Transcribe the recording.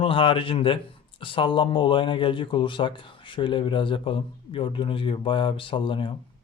Bunun haricinde sallanma olayına gelecek olursak şöyle biraz yapalım. Gördüğünüz gibi bayağı bir sallanıyor.